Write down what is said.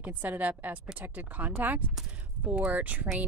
I can set it up as protected contact for training.